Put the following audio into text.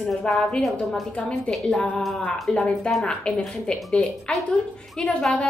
Se nos va a abrir automáticamente la ventana emergente de iTunes y nos va a dar